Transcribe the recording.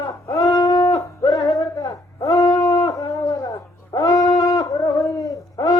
हा, बरं आहे बरं का. हा हा, बरं. हा, बरं होईल. हा.